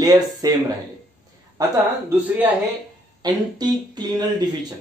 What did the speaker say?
Layer same राहिले. आता दुसरी आहे अँटीक्लिनल डिव्हिजन.